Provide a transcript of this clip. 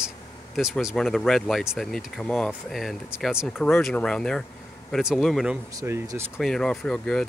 This was one of the red lights that need to come off, and it's got some corrosion around there, but it's aluminum, so you just clean it off real good.